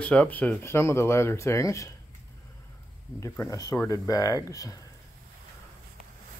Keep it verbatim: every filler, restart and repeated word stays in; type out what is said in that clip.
Ups of some of the leather things, different assorted bags.